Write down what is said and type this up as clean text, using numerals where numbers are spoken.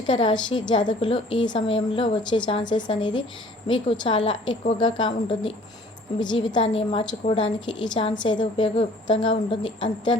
రాశి జాతకులు ఈ సమయంలో వచ్చే ఛాన్సెస్ అనేది మీకు చాలా ఎక్కువగా ఉంటుంది. మీ జీవితాన్ని మార్చుకోవడానికి ఈ ఛాన్స్ ఏదో ఉపయోగయుక్తంగా ఉంటుంది. అంత.